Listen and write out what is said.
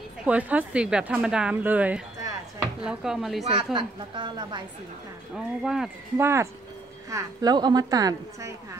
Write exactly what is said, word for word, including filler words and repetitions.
ขวดพลาสติกแบบธรรมดาเลย จ้าใช่ค่ะ แล้วก็เอามารีไซเคิล วาดตัดแล้วก็ระบายสีค่ะ อ๋อวาดวาด ค่ะ แล้วเอามาตัด ใช่ค่ะ